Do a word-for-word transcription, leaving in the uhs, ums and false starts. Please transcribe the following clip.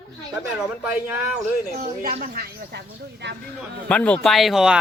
ถ้าแม่นว่ามันไปยาวเลยเนี่ย เอออีดำมันหายว่าจากมึงดูอีดำ มันบ่ไปเพราะว่า